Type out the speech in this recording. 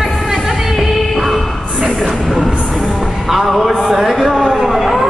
Jsme tady! Segra, segra. Ahoj, ségra!